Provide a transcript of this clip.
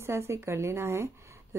तरह से कर लेना है। तो।